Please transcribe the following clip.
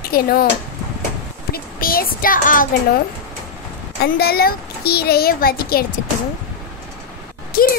இப்படி பேஸ்ட்டாக ஆகணும். அந்த அளவுக்கு கீரையை வதக்கி எடுத்துக்கணும். கீரை.